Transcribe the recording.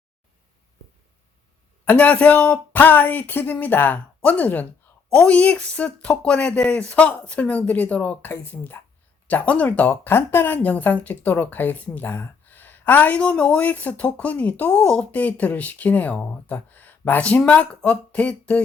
안녕하세요, 파이TV입니다. 오늘은 OEX 토큰에 대해서 설명드리도록 하겠습니다. 자, 오늘도 간단한 영상 찍도록 하겠습니다. 아, 이놈의 OEX 토큰이 또 업데이트를 시키네요. 마지막 업데이트.